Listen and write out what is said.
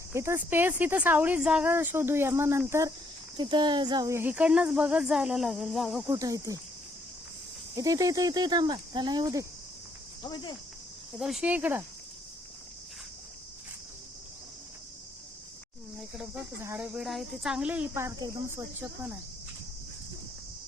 इथं स्पेस, इथं सावळीत जागा शोधूया, मग नंतर तिथं जाऊया. इकडनंच बघत जायला लागेल जागा कुठं आहे ते. इथे इथे इथे इथे थांबा, त्याला येऊ दे. दर्शी इकडं. इकडं बघ, झाडं बिड आहे ते चांगले. ही पार्क एकदम स्वच्छ पण आहे.